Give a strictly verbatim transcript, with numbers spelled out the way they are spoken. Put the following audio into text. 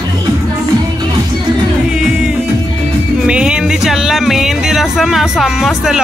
ମେହେନ୍ଦି ଚାଲିଲା, ମେହେନ୍ଦି ରସମ, ଆଉ ସମସ୍ତେ।